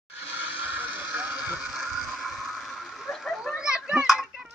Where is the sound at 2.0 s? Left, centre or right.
Centre.